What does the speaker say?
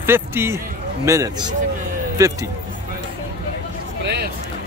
50 minutes. 50.